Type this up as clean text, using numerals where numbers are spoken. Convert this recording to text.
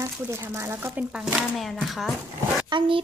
กูเดทามะแล้วก็เป็นปังหน้าแมวนะคะ อันนี้